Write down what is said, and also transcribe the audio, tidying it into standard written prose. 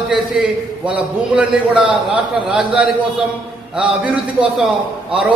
చేసి వాళ్ళ భూములన్నీ కూడా రాష్ట్ర రాజధాని కోసం, అభివృద్ధి కోసం ఆ రోజు.